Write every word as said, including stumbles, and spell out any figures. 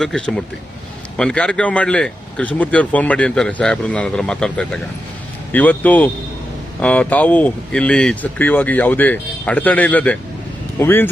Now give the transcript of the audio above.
ಕೃಷ್ಣಮೂರ್ತಿ ಒಂದು ಕಾರ್ಯಕ್ರಮ ಮಾಡಲಿ, ಕೃಷ್ಣಮೂರ್ತಿ ಅವ್ರು ಫೋನ್ ಮಾಡಿ ಅಂತಾರೆ ಸಾಹೇಬ್ರು ನನ್ನ ಹತ್ರ ಮಾತಾಡ್ತಾ ಇದ್ದಾಗ. ಇವತ್ತು ಆ, ತಾವು ಇಲ್ಲಿ ಸಕ್ರಿಯವಾಗಿ ಯಾವುದೇ ಅಡೆತಡೆ ಇಲ್ಲದೆ ಹೂವಿನ.